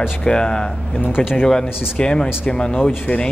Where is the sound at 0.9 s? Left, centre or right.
Left.